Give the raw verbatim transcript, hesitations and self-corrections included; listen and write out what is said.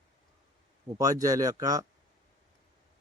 ఉపాధ్యాయుల యొక్క.